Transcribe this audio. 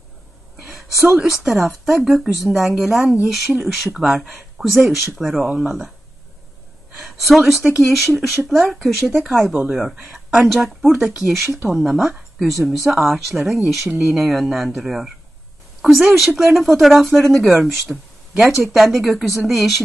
Sol üst tarafta gökyüzünden gelen yeşil ışık var. Kuzey ışıkları olmalı. Sol üstteki yeşil ışıklar köşede kayboluyor. Ancak buradaki yeşil tonlama gözümüzü ağaçların yeşilliğine yönlendiriyor. Kuzey ışıklarının fotoğraflarını görmüştüm. Gerçekten de gökyüzünde yeşil.